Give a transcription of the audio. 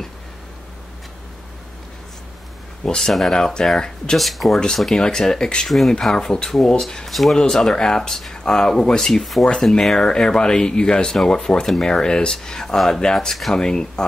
We'll send that out there. Just gorgeous looking. Like I said, extremely powerful tools. So what are those other apps? We're going to see Forth and Mare. Everybody, you guys know what Forth and Mare is. That's coming.